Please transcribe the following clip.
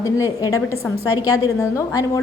അതിൽ ഇടപെട്ട് സംസാരിക്കാതിരുന്നതെന്നും അനുമോൾ.